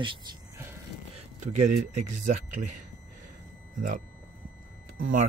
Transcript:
To get it exactly, and I'll mark.